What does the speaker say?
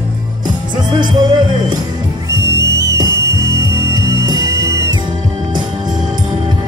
Za svi smo ready.